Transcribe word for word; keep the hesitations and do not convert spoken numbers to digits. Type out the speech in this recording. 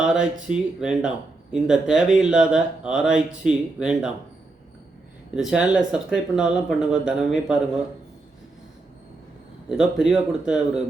ஆராய்ச்சி வேண்டாம். இந்த தேவையில்லாத ஆராய்ச்சி வேண்டாம். இந்த சேனலை சப்ஸ்கிரைப் பண்ணாலும் பண்ணுங்க, தினமே பாருங்க. ஏதோ பெரியவா கொடுத்த ஒரு.